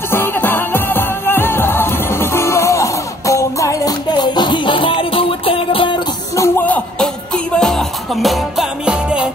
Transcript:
All night and day. 이런 나를 보았다가 바로 다시 누워. Oh fever, 매일 밤이 돼.